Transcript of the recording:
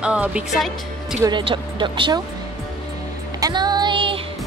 Big Sight to go to the dog show, and I